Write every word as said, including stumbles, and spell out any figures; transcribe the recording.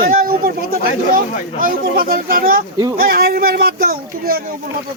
উপর পাতাটা দিও, ওই উপর পাতাটা টানো, এই আইন বাদ দাও, তুমি আগে উপর পাতা।